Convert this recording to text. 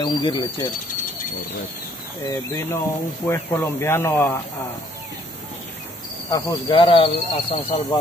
Un Gyr lechero. Correcto. Vino un juez colombiano a juzgar a San Salvador.